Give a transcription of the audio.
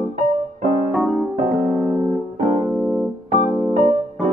(no speech)